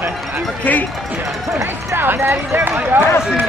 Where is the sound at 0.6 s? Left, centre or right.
Left.